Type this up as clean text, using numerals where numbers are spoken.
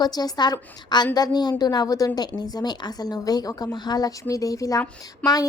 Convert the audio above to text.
వచ్చేస్తారు అందరినీ అంటూ నవ్వుతుంటే, నిజమే, అసలు నువ్వే ఒక మహాలక్ష్మీదేవిలా మా.